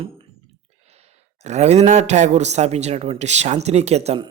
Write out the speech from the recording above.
రవీంద్రనాథ్ ఠాగూర్ స్థాపించినటువంటి శాంతినికేతన్.